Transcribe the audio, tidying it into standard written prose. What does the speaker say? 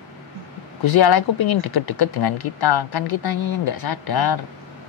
Gusti Allah itu pingin deket-deket dengan kita, kan kitanya yang nggak sadar.